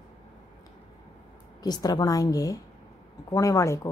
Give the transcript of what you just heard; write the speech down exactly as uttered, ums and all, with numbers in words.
किस तरह बनाएंगे कोने वाले को।